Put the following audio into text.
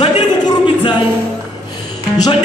Zvandiri kukurumbidzai.